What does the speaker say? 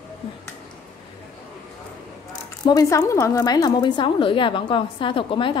Mô pin sống nha mọi người, máy là mô pin sống, lưỡi gà vẫn còn, sa thục của máy.